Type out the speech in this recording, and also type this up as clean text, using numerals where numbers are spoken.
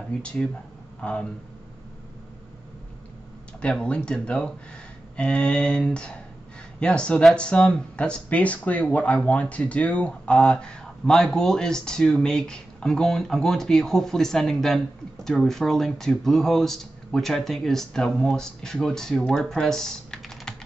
YouTube. They have a LinkedIn though, and yeah, so that's basically what I want to do. My goal is to make, I'm going to be hopefully sending them through a referral link to Bluehost, which I think is the most, if you go to WordPress.